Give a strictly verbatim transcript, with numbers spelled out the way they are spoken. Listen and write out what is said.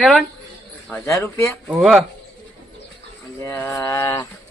હજાર રૂપિયા? ઓહો. અલ્યા.